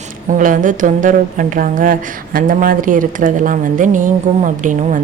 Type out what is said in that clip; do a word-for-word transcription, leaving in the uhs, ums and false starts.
உங்களை வந்து தொந்தரவு பண்ணுறாங்க, அந்த மாதிரி இருக்கிறதெல்லாம் வந்து நீங்கும் அப்படின்னும் வந்து.